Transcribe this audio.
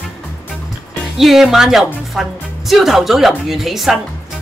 夜晚又唔瞓，朝頭早又唔願起身。